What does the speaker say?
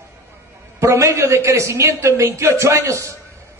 Promedio de crecimiento en 28 años.